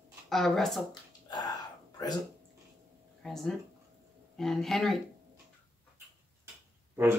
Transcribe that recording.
Russell. Present. Present. And Henry. Present.